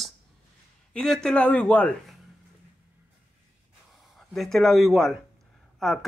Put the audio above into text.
Y de este lado igual. De este lado igual. Acá.